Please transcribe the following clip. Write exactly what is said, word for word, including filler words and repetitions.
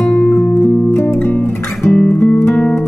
(no speech)